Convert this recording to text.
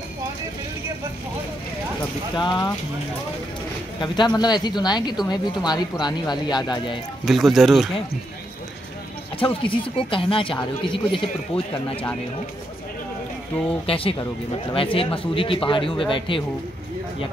कविता, कविता मतलब ऐसी सुनाए कि तुम्हें भी तुम्हारी पुरानी वाली याद आ जाए। बिल्कुल ज़रूर। ठीक है। अच्छा, उस किसी को कहना चाह रहे हो, किसी को जैसे प्रपोज करना चाह रहे हो तो कैसे करोगे? मतलब ऐसे मसूरी की पहाड़ियों पे बैठे हो या।